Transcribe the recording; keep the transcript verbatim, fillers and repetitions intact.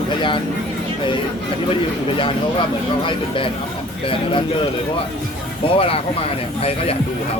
อุทยานไอ้อธิบดีอุทยานเขาก็เหมือนเขาให้เป็น brand brand ambassador เลยเพราะว่าเพราะเวลาเขามาเนี่ยใครก็อยากดูเขา